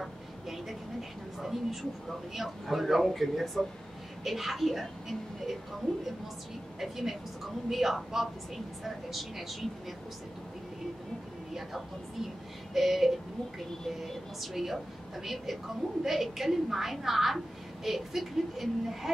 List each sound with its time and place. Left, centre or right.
0.0 s a sound: centre
1.4 s a woman's voice: centre
6.8 s a woman's voice: centre
11.5 s a woman's voice: centre